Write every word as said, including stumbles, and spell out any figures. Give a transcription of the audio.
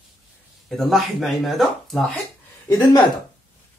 إذا لاحظ معي ماذا؟ لاحظ. إذا ماذا؟